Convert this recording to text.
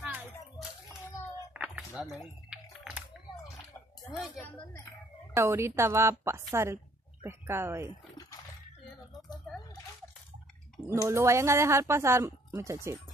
Dale ahí. Ahorita va a pasar el pescado ahí. No lo vayan a dejar pasar, muchachitos.